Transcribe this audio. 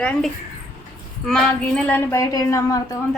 రండి, మా గిన్నెలన్నీ బయట అమ్మ.